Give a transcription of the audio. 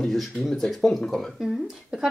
Dieses Spiel mit 6 Punkten komme. Wir können